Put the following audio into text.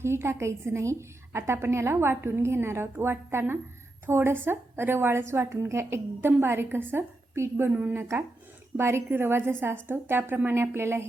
टाकायचं नाही. आता आपण याला वाटून घेणार आहोत. वाटताना थोडंसं रवाळच वाटून घ्या, एकदम बारीक असं पीठ बनवू नका. बारीक रवा जसा असतो त्याप्रमाणे आपल्याला हे.